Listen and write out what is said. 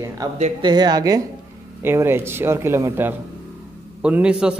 अब देखते हैं आगे एवरेज और किलोमीटर। 1900।